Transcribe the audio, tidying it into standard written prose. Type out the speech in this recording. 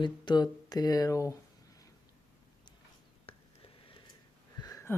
Otero.